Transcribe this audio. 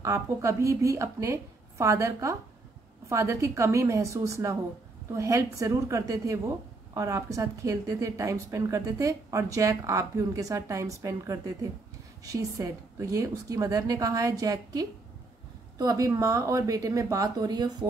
आपको कभी भी अपने फादर की कमी महसूस ना हो। तो हेल्प ज़रूर करते थे वो और आपके साथ खेलते थे, टाइम स्पेंड करते थे, और जैक आप भी उनके साथ टाइम स्पेंड करते थे। She said, तो ये उसकी मदर ने कहा है जैक की। तो अभी माँ और बेटे में बात हो रही है।